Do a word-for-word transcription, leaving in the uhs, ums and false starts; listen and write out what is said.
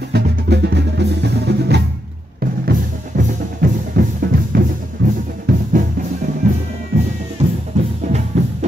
(no speech)